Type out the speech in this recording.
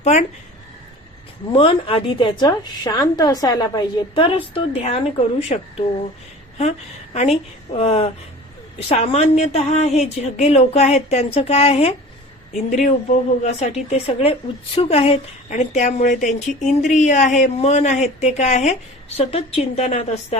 पण मन आधी त्याचं शांत असायला पाहिजे, तरच तो ध्यान करू शकतो. हा, आणि सामान्यतः हे सगळे लोक आहेत, त्यांचं काय आहे? इंद्रिय उपभोगासाठी ते सगळे उत्सुक आहेत आणि त्यामुळे त्यांची इंद्रिय आहे, मन आहेत, ते काय आहे, सतत चिंतनात असतात.